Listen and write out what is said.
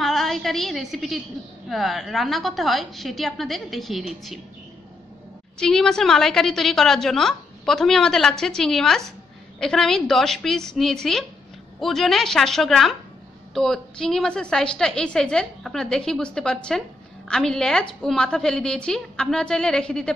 মালাইকারি রেসিপিটি রান্না করতে হয় সেটি আপনাদের দেখিয়ে দিচ্ছি। চিংড়ি মাছের মালাইকারি তৈরি করার জন্য প্রথমে আমাদের লাগছে চিংড়ি মাছ। এখানে আমি 10 পিস নিয়েছি, ওজনে 700 গ্রাম। তো চিংড়ি মাছের সাইজটা এই সাইজের, আপনারা দেখেই বুঝতে পারছেন। আমি লেজ ও মাথা ফেলে দিয়েছি, আপনারা চাইলে রেখে দিতে।